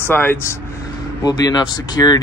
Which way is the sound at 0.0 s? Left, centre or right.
Centre.